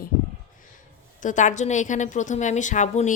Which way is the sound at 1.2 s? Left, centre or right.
Left.